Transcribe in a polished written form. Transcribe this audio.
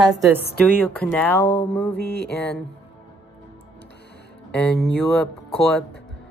Has the StudioCanal movie and Europe Corp.